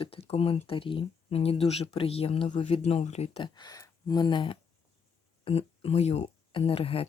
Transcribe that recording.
Коментарі. Мені дуже приємно, ви відновлюєте мене, мою енергетику.